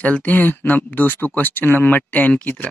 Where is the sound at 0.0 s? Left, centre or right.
Left.